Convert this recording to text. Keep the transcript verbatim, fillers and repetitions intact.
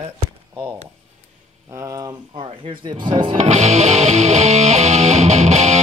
At all. Um, all right, here's the obsessive.